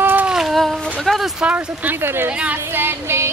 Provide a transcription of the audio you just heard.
Look at all those flowers, how pretty that is. And I said